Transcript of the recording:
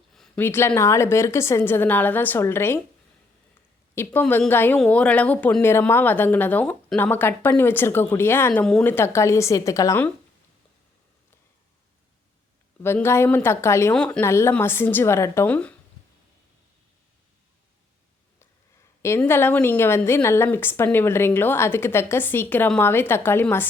வீட்டில் 4 பேருக்கு செஞ்சதுனால தான் சொல்கிறேன். இப்போ வெங்காயம் ஓரளவு பொன்னிறமாக வதங்கினதும் நம்ம கட் பண்ணி வச்சுருக்கக்கூடிய அந்த 3 தக்காளியை சேர்த்துக்கலாம். வெங்காயமும் தக்காளியும் நல்லா மசிஞ்சு வரட்டும். எந்த அளவு நீங்கள் வந்து நல்லா மிக்ஸ் பண்ணி விடுறீங்களோ அதுக்கு தக்க சீக்கிரமாகவே தக்காளி.